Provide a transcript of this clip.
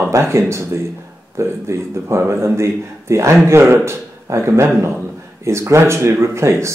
Back into the poem, and the anger at Agamemnon is gradually replaced.